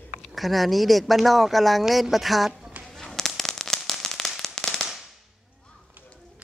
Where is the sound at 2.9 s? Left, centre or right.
Centre.